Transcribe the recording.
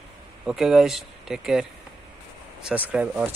Okay guys, take care, subscribe our.